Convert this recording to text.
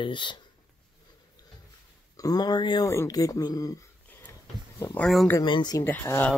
Mario and Goodman seem to have.